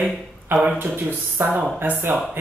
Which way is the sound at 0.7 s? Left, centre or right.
Right.